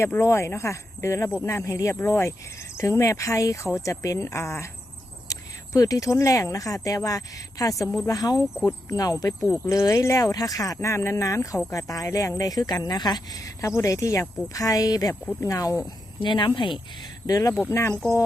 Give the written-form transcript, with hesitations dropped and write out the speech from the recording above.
ยบร้อยเนาะค่ะเดินระบบน้ำให้เรียบร้อย ถึงแม้ไผ่เขาจะเป็น พืชที่ทนแรงนะคะ แต่ว่าถ้าสมมุติว่าเฮาขุดเหงาไปปลูกเลย แล้วถ้าขาดน้ำนานๆเขาก็ตายแรงได้คือกันนะคะ ถ้าผู้ใดที่อยากปลูกไผ่แบบขุดเหงาแนะนำให้เดินระบบน้ำก่